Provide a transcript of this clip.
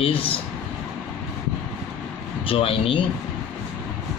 Is joining.